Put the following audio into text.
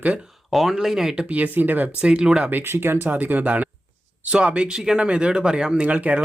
ഓൺലൈനായിട്ട് PSCന്റെ വെബ്സൈറ്റിലൂടെ അപേക്ഷിക്കാൻ സാധിക്കുന്നതാണ്. സോ അപേക്ഷിക്കേണ്ട മെത്തേഡ് പറയാം. നിങ്ങൾ കേരള